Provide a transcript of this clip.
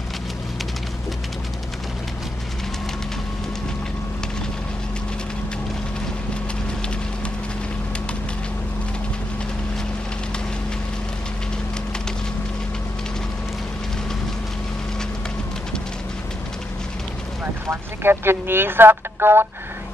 Once you get your knees up and going,